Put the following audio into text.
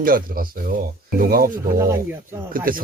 가 들어갔어요. 농아업소도 그때.